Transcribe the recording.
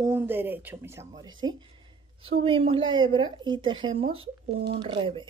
Un derecho, mis amores, ¿sí? Subimos la hebra y tejemos un revés.